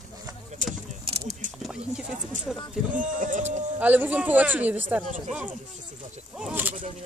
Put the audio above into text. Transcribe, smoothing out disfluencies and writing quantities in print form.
Oni nie wiedzą, co robią. Ale mówią po łacinie, wystarczy.